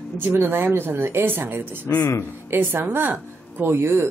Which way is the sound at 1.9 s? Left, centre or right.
Left.